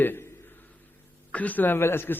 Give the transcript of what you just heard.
Kristodan əvvəl əski.